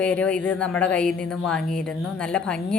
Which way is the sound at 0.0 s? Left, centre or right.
Centre.